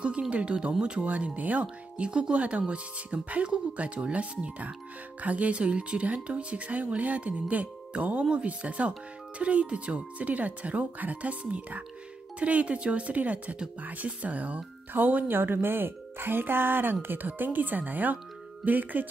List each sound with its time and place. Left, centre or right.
0.3 s speech: right
2.0 s speech: centre; by 19.0 s right